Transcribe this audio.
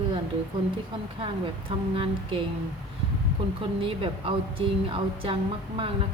อนๆหรือคนที่ค่อนข้างแบบทำงานเก่ง คนคนนี้แบบเอาจริงเอาจังมากๆนะ